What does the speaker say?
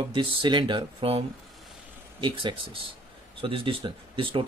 Of this cylinder from x-axis. So this distance, this total.